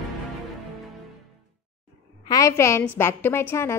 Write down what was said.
Hi friends, back to my channel.